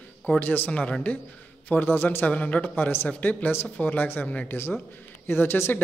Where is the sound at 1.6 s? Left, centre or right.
Left.